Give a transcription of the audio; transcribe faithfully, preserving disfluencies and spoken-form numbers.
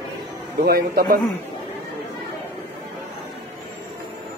Duha imong tabang.